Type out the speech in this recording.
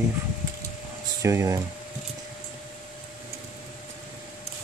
Отстегиваем.